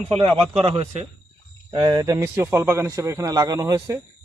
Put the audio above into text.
ফলের আবাদ করা হয়েছে। এটা মিশ্র ফল বাগান হিসেবে এখানে লাগানো হয়েছে।